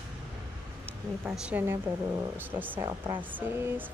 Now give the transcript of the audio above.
Ini pasiennya baru selesai operasi.